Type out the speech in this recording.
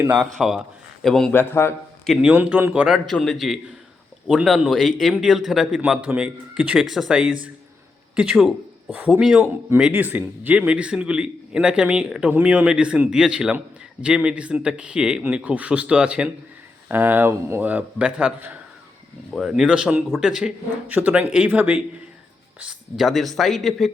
না খাওয়া এবং ব্যথাকে নিয়ন্ত্রণ করার জন্যে যে অন্যান্য এই এমডিএল থেরাপির মাধ্যমে কিছু এক্সারসাইজ, কিছু হোমিও মেডিসিন, যে মেডিসিনগুলি এনাকে আমি একটা হোমিও মেডিসিন দিয়েছিলাম, যে মেডিসিনটা খেয়ে উনি খুব সুস্থ আছেন, ব্যথার নিরসন ঘটেছে। সুতরাং এইভাবেই যাদের সাইড এফেক্ট।